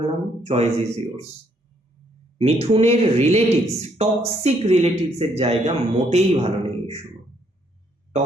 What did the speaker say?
Choice is yours. মিথুনের relatives, toxic রিলেটিভসের জায়গা মোটেই ভালো নেই এই সময়।